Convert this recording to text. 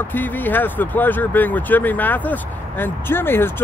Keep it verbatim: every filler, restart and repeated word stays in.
T V has the pleasure of being with Jimmy Mathis, and Jimmy has